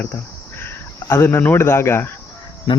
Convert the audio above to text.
ಇರ್ತಾಳೆ. ಅದನ್ನು ನೋಡಿದಾಗ.